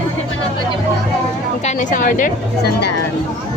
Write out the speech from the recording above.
Magkano isang order? 100.